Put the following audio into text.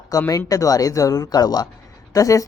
कमेंटद्वारे जरूर कळवा. तसेच.